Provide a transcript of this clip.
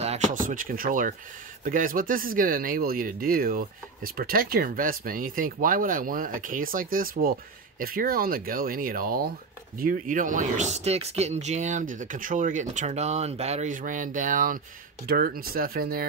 The actual Switch controller. But guys, what this is going to enable you to do is protect your investment. And you think, why would I want a case like this? Well, if you're on the go any at all, you don't want your sticks getting jammed, the controller getting turned on, batteries ran down, dirt and stuff in there.